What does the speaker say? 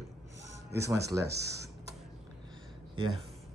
This one's less. Yeah.